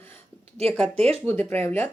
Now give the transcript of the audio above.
яка теж буде проявляти.